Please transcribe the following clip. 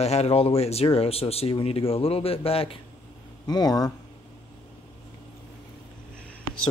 I had it all the way at 0, so see, we need to go a little bit back more. So